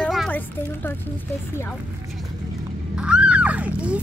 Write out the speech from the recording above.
Mas tem um toquinho especial.